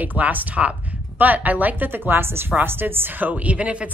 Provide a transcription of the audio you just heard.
A glass top. But I like that the glass is frosted, so even if it's